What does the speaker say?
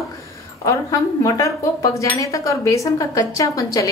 और हम मटर को पक जाने तक और बेसन का कच्चापन चले।